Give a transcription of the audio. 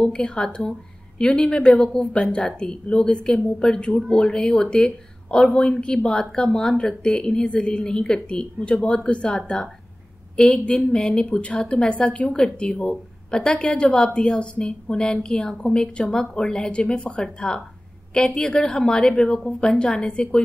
के हाथों यूं ही मैं बेवकूफ़ बन जाती। लोग इसके मुंह पर झूठ बोल रहे होते और वो इनकी बात का मान रखते, इन्हें जलील नहीं करती। मुझे बहुत गुस्सा आता। एक दिन मैंने पूछा, तुम ऐसा क्यों करती हो? पता क्या जवाब दिया उसने? हुनैन की आंखों में एक चमक और लहजे में फ़ख्र था। कहती, अगर हमारे बेवकूफ़ बन जाने से कोई।